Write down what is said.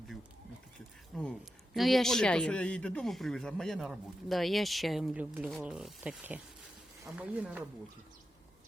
Ну, таке. Ну, Ну, я з чаєм. Олі, то, що я її додому привіз, а моє на роботі. Да, я з чаєм люблю таке. А моє на роботі.